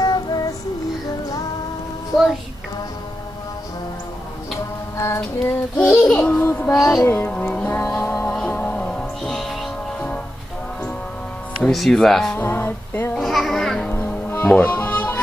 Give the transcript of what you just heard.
Let me see you laugh. More.